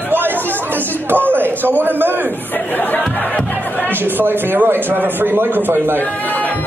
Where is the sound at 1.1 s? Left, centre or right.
Right.